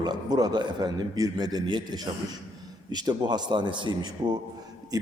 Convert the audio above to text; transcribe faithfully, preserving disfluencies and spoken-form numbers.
Burada efendim bir medeniyet yaşamış. İşte bu hastanesiymiş, bu.